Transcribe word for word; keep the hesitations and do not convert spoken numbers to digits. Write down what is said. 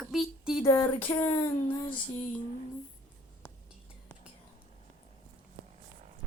Bitti derken her şeyin.